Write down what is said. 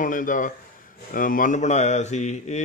ہونے دا من بنایا سی۔ ایہہ۔